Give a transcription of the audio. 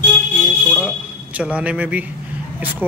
ये थोड़ा चलाने में भी इसको।